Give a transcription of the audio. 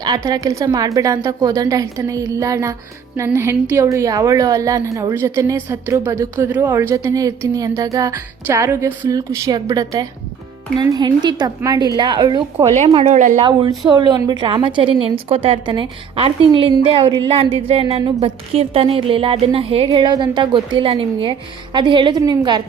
ಆ ಥರ ಕೆಲಸ ಮಾಡಬೇಡ ಅಂತ ಕೋದಂಡ ಹೇಳ್ತಾನೆ. ಇಲ್ಲ ಅಣ್ಣ, ನನ್ನ ಹೆಂಡತಿ ಅವಳು ಯಾವಳೋ ಅಲ್ಲ, ನಾನು ಅವಳ ಜೊತೆನೇ ಸತ್ರು ಬದುಕಿದ್ರು ಅವಳ ಜೊತೆನೇ ಇರ್ತೀನಿ ಅಂದಾಗ ಚಾರುಗೆ ಫುಲ್ ಖುಷಿ ಆಗ್ಬಿಡತ್ತೆ. ನನ್ನ ಹೆಂಡತಿ ತಪ್ಪು ಮಾಡಿಲ್ಲ, ಅವಳು ಕೊಲೆ ಮಾಡೋಳಲ್ಲ, ಉಳ್ಸೋಳು ಅಂದ್ಬಿಟ್ಟು ರಾಮಾಚಾರಿ ನೆನ್ಸ್ಕೋತಾ ಇರ್ತಾನೆ. 6 ತಿಂಗಳಿಂದೆ ಅವರಿಲ್ಲ ಅಂದಿದ್ರೆ ನಾನು ಬದುಕಿರ್ತಾನೆ ಇರಲಿಲ್ಲ. ಅದನ್ನು ಹೇಗೆ ಹೇಳೋದಂತ ಗೊತ್ತಿಲ್ಲ ನಿಮಗೆ, ಅದು ಹೇಳಿದ್ರು ನಿಮ್ಗೆ ಅರ್ಥ.